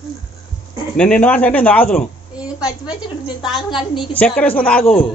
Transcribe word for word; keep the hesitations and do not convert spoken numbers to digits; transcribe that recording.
నేను నిన్న మాట అంటే నేను తాగుతున్నాను. ఇది పచ్చి పచ్చి నేను తాగను కాబట్టి నీకు చక్కెర వేసుకొని తాగు.